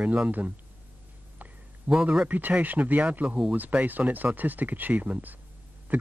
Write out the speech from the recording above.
In London. While the reputation of the Adler Hall was based on its artistic achievements, the